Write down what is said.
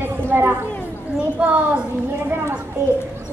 Σήμερα, μήπως γίνεται να μας πει